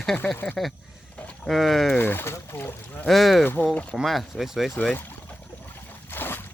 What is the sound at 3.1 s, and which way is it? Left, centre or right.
Speech, centre.